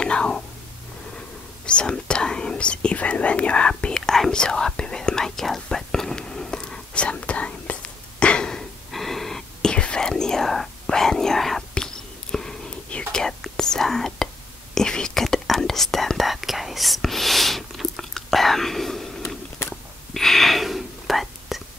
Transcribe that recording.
You know, sometimes even when you're happy, I'm so happy with Michael, but sometimes even when you're happy, you get sad. If you could understand that, guys. But.